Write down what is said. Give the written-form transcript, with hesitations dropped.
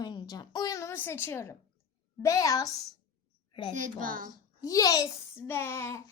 Oynayacağım. Oyunumu seçiyorum. Beyaz. Red Ball. Red Ball. Yes be.